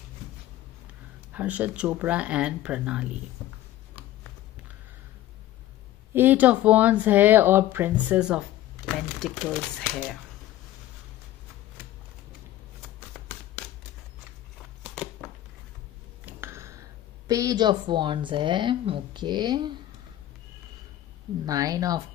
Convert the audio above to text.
Harshad Chopra and Pranali. Eight of Wands है और princess of pentacles है। Page of wands है, okay. Nine of